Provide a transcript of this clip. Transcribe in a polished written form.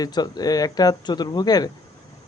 একটা চতুর্ভুজের।